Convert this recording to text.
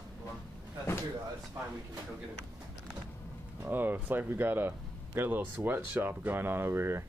Well, that's true. It's fine. We can go get it. Oh, it's like we got a little sweatshop going on over here.